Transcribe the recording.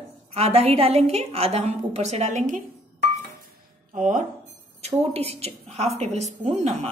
आधा ही डालेंगे, आधा हम ऊपर से डालेंगे, और छोटी सी half table spoon नमक।